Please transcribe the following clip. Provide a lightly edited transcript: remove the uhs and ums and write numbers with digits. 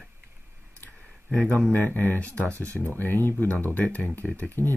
顔面、舌、四肢の遠位部などで典型的に。